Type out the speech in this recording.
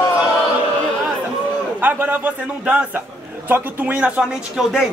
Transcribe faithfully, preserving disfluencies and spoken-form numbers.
Agora você não dança. Só que o twin na sua mente que eu dei.